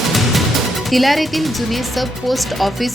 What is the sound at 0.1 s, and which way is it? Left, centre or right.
Speech, centre.